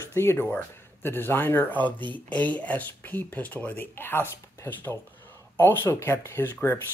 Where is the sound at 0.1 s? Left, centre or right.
Left.